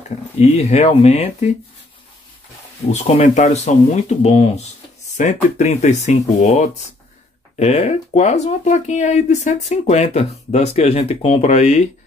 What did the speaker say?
E realmente os comentários são muito bons. 135 watts é quase uma plaquinha aí de 150 das que a gente compra aí.